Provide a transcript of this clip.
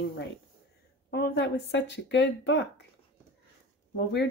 Right. Oh, that was such a good book. Well, we're